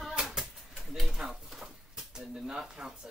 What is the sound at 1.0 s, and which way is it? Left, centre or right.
Speech, centre.